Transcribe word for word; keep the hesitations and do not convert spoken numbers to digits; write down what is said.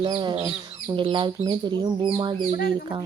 உங்கள் எல்லாருக்குமே தெரியும், பூமாதேவி இருக்காங்க.